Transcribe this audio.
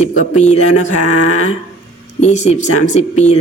กว่าปีแล้วนะคะ20-30 ปี